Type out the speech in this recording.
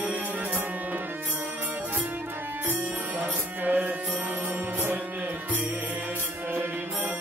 Shankar Suvan Kesari.